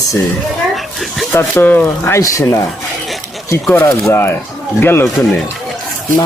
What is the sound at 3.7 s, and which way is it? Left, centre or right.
Speech, left.